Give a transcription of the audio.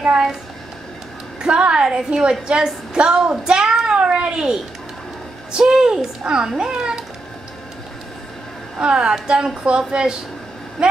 Guys. God, if he would just go down already! Jeez, oh man. Ah, dumb Qwilfish.